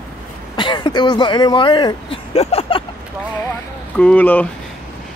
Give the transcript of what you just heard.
There was nothing in my hand. Culo.